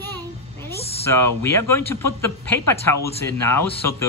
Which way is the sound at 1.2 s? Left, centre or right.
Centre.